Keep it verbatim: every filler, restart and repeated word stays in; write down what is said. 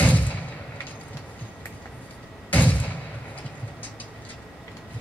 (no speech)